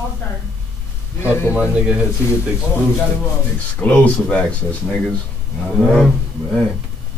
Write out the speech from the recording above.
Fuck with my nigga Hits. He get the exclusive. Exclusive access, niggas. You know what I mean? But hey.